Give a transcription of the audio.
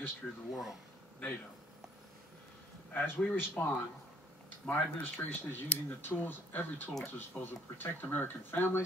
History of the world, NATO. As we respond, my administration is using the tools, every tool at its disposal, to protect American families.